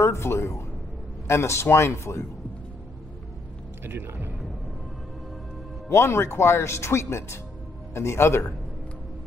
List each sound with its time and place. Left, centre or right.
0.0 s a sound: left
1.2 s speech: left
3.8 s a man's voice: right
5.9 s speech: left